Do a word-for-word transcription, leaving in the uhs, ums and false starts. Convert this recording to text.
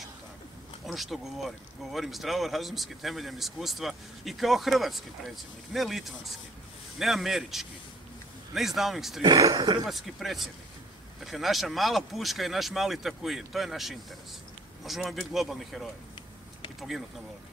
Tamo. Ono što govorim, govorim zdravorazumski temeljem iskustva i kao hrvatski predsjednik, ne litvanski, ne američki, ne iz Downing Streeta, hrvatski predsjednik. Dakle, naša mala puška i naš mali takuin, to je naš interes. Možemo biti globalni heroji i poginut na Volgi.